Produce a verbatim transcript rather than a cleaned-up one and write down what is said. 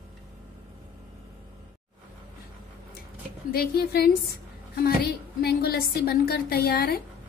देखिए फ्रेंड्स, हमारी मैंगो लस्सी बनकर तैयार है।